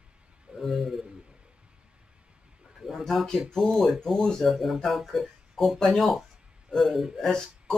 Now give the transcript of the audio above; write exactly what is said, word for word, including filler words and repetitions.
euh, en tant qu'époux, épouse, en tant que compagnon, euh, est-ce